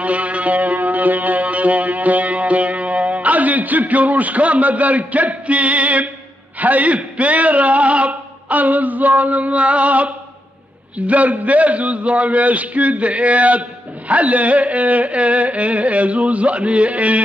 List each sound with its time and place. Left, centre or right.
0.0 s music: right
6.6 s a man's voice: right